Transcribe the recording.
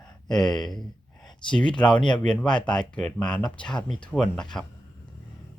ชีวิตเราเนี่ยเวียนว่ายตายเกิดมานับชาติไม่ถ้วนนะครับ